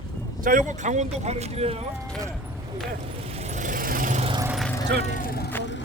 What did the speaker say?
자, 요거 강원도 가는 길이에요. 네. 네. 자.